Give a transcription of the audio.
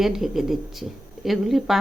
ঢেকে দিচ্ছি। এগুলি।